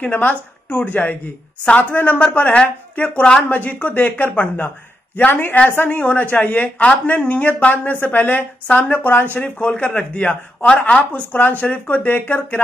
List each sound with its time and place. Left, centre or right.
0.0 s speech: left
2.5 s speech: left
3.4 s speech: left
6.8 s speech: left
9.3 s speech: left